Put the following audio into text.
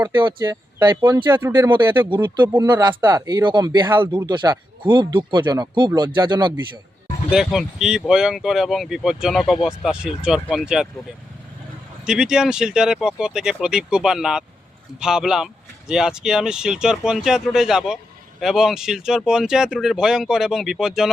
করতে হচ্ছে। তাই পঞ্চায়েত রুটের মতো এত গুরুত্বপূর্ণ রাস্তার এইরকম বেহাল দুর্দশা খুব দুঃখজনক, খুব লজ্জাজনক বিষয়। দেখুন কি ভয়ঙ্কর এবং বিপজ্জনক অবস্থা শিলচর পঞ্চায়েত রোডে। টিভিটেন শিলচরের পক্ষ থেকে প্রদীপ কুমার নাথ। ভাবলাম যে আজকে আমি শিলচর পঞ্চায়েত রোডে যাব এবং শিলচর পঞ্চায়েত রোডের ভয়ঙ্কর এবং বিপজ্জনক।